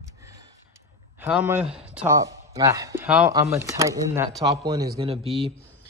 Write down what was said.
How I'm gonna tighten that top one is gonna be